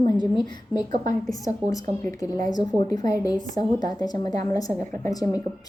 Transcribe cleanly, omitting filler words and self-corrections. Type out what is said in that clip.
म्हणजे मी makeup आर्टिस्टचा course complete केलेला आहे, जो 45 डेजचा होता. त्याच्यामध्ये आम्हाला सगळ्या प्रकारचे मेकअप.